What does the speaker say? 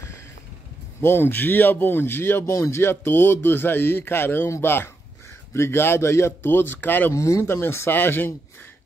Bom dia, bom dia, bom dia a todos aí, caramba. Obrigado aí a todos, cara, muita mensagem.